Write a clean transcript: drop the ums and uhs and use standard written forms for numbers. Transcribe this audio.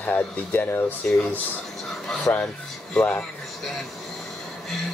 Had the Den-O series Prime Black.